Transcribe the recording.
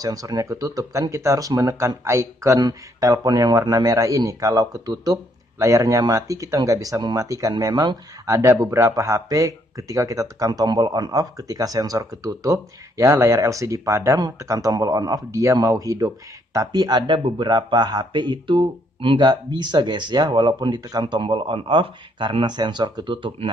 Sensornya ketutup kan kita harus menekan icon telepon yang warna merah ini. Kalau ketutup, layarnya mati, kita nggak bisa mematikan. Memang ada beberapa HP ketika kita tekan tombol on off, ketika sensor ketutup ya, layar LCD padam, tekan tombol on off dia mau hidup. Tapi ada beberapa HP itu nggak bisa guys ya, walaupun ditekan tombol on off karena sensor ketutup.